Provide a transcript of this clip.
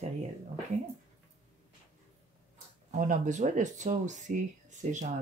OK? On a besoin de ça aussi, ces gens.